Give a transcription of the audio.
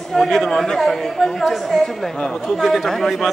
होली दौरान देखा। वो थूक गिर के चटने वाली बात।